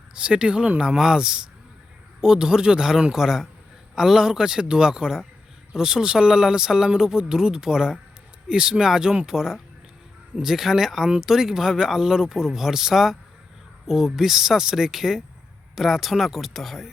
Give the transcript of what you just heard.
সেটি হলো নামাজ ও ধৈর্য ধারণ করা, আল্লাহর কাছে দোয়া করা, রসুল সাল্লাহ সাল্লামের উপর দুরুদ পড়া, ইসমে আজম পড়া, যেখানে আন্তরিকভাবে আল্লাহর উপর ভরসা ও বিশ্বাস রেখে প্রার্থনা করতে হয়।